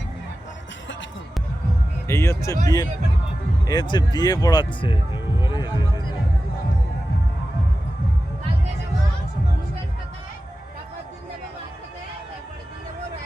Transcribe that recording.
এই হচ্ছে বিয়ে, এই হচ্ছে বিয়ে পড়াচ্ছে। ওরে রে রে রে।